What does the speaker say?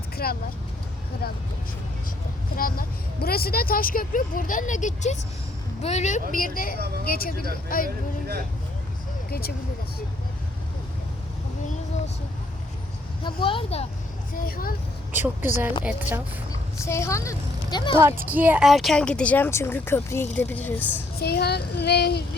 Krallar. Krallar işte. Krallar. Burası da Taşköprü. Buradan da geçeceğiz. Bölüm 1'de geçebilir. Ay, bölüm 1 geçebiliriz. Haberiniz olsun. Ha bu arada Seyhan Çok güzel etraf. Seyhan da değil mi? Part 2'ye erken gideceğim çünkü köprüye gidebiliriz. Seyhan ve